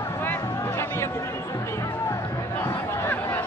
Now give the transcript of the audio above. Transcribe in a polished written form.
Jamais il a voulu nous ouvrir.